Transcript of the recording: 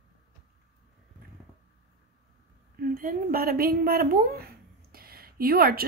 And then bada bing, bada boom. You are just